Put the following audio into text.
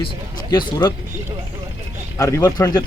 કે સુરત આ રિવરફ્રન્ટ જે.